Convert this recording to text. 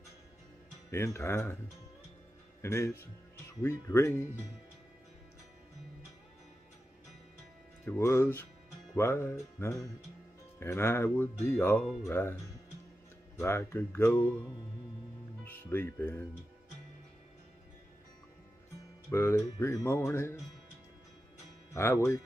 In time, and it's a sweet dream. It was a quiet night, and I would be all right if I could go on sleeping. But every morning I wake.